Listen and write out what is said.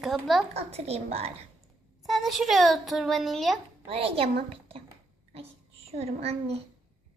Abla. Oturayım bari. Sen de şuraya otur Vanilya. Oraya mı peki? Ay düşüyorum anne.